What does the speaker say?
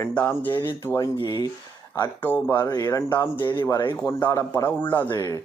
2ஆம் தேதி துவங்கி அக்டோபர் 2ஆம் தேதி வரை கொண்டாடப்பட உள்ளது.